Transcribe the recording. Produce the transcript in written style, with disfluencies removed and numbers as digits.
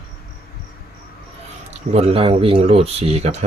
บนล่างวิ่งรูด 4 กับ